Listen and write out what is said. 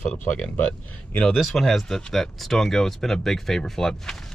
For the plug-in, but you know, this one has that stow and go. It's been a big favorite for a lot.